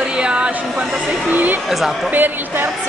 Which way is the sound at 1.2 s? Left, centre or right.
Right.